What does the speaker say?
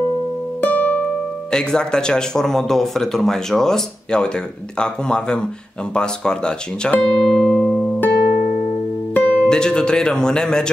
Exact aceeași formă, două freturi mai jos. Ia uite, acum avem în bas coarda a cincea. Degetul 3 rămâne, merge.